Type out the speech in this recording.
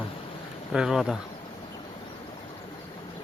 Природа.